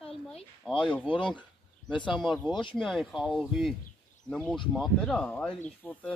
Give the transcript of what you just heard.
Այո, որոնք մեզ համար ոչ միայն խաղողի նմուշ մատեր է, այլ ինչ որտեղ։